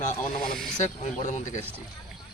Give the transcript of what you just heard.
আমার নাম আলামগীর শেখ, আমি বর্ধমান থেকে এসেছি।